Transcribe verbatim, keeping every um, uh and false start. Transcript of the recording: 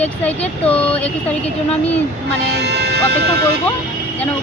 Excited. তো একুশ তারিখের জন্য আমি মানে অপেক্ষা করব যেন।